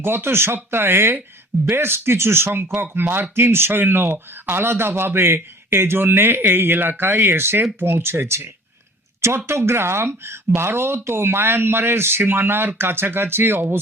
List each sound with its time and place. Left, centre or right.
0.0 s speech: right
9.5 s speech: right